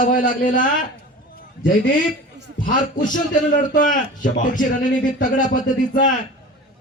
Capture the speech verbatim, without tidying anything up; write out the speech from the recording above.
व्हायला लागलेला. जयदीप फार कुशलतेने लढतोय. शाबास. त्याची रणनीती तगड्या पद्धतीचा आहे.